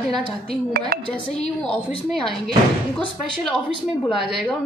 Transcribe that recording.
देना चाहती हूँ मैं, जैसे ही वो ऑफिस में आएंगे उनको स्पेशल ऑफिस में बुलाया जाएगा।